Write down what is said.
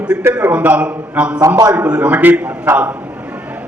திட்டங்கள் வந்தாலும் நாம் சம்பாதிப்பது நமக்கே பற்றாது.